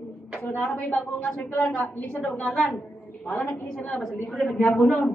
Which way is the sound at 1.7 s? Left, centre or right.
Left.